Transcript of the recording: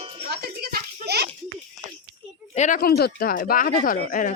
এরকম ধরতে হয়, বা হাতে ধরো এরকম।